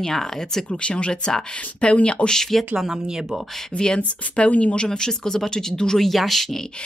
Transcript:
Cyklu księżyca. Pełnia oświetla nam niebo, więc w pełni możemy wszystko zobaczyć dużo jaśniej.